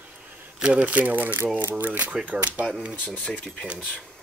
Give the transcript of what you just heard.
The other thing I want to go over really quick are buttons and safety pins.